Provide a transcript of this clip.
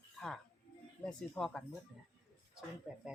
ค่ะ แม่ซื้อท่อกันหมดเนี่ย088